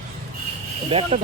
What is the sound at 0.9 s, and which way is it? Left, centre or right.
Speech, centre.